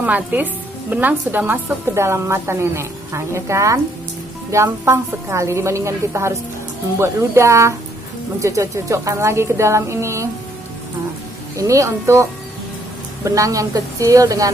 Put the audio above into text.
Otomatis benang sudah masuk ke dalam mata nenek. Nah, ya kan? Gampang sekali dibandingkan kita harus membuat ludah, mencocok-cocokkan lagi ke dalam ini. Nah, ini untuk benang yang kecil dengan